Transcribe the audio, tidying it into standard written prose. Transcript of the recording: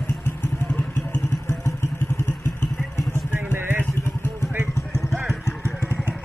Sting that ass in the move, nigga.